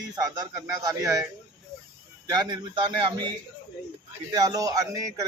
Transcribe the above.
सादर करण्यात आली आहे. त्या निमित्ताने आम्ही इथे आलो आणि.